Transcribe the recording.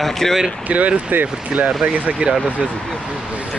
Quiero ver ustedes, porque la verdad que esa quiero verlo sí o sí.